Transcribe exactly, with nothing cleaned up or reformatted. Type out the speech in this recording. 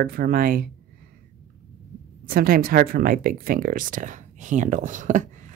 For my, sometimes hard for my big fingers to handle.